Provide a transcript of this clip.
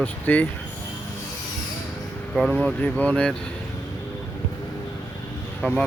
স্বস্তি কর্মজীবনের।